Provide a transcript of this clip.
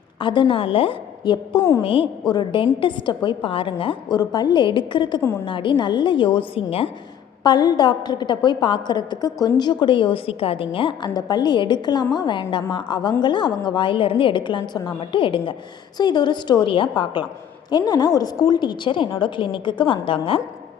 அதனால் எப்போவுமே ஒரு டென்டிஸ்ட்டை போய் பாருங்கள். ஒரு பல் எடுக்கிறதுக்கு முன்னாடி நல்லா யோசிங்க. பல் டாக்டர்கிட்ட போய் பார்க்குறதுக்கு கொஞ்சம் கூட யோசிக்காதீங்க. அந்த பல் எடுக்கலாமா வேண்டாமா, அவங்களும் அவங்க வாயிலிருந்து எடுக்கலான்னு சொன்னால் மட்டும் எடுங்க. ஸோ இது ஒரு ஸ்டோரியாக பார்க்கலாம். என்னென்னா, ஒரு ஸ்கூல் டீச்சர் என்னோடய கிளினிக்குக்கு வந்தாங்க.